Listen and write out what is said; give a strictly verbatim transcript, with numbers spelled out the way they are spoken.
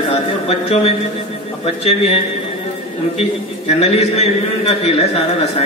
आते हैं। और बच्चों में, अब बच्चे भी हैं, उनकी जनरली इसमें इम्यून का खेल है सारा, रसायन।